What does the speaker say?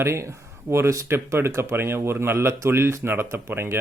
மாதிரி ஒரு ஸ்டெப் எடுக்க போகிறீங்க, ஒரு நல்ல தொழில் நடத்த போகிறீங்க.